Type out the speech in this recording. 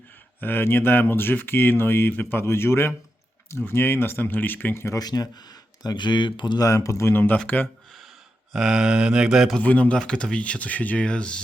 Nie dałem odżywki, no i wypadły dziury w niej. Następny liść pięknie rośnie, także podałem podwójną dawkę. No jak daję podwójną dawkę, to widzicie, co się dzieje z